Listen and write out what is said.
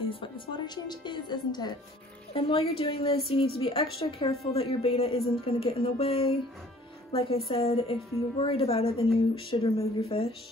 Is what this water change is, isn't it? And while you're doing this, you need to be extra careful that your betta isn't going to get in the way. Like I said, if you're worried about it, then you should remove your fish.